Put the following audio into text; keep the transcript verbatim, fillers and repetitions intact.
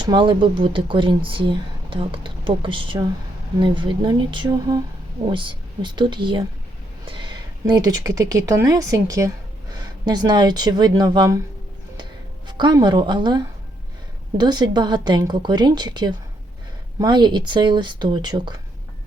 Мали би бути корінці. Так, тут поки що не видно нічого. Ось, ось тут є. Ниточки такі тонесенькі. Не знаю, чи видно вам в камеру, але досить багатенько корінчиків має і цей листочок.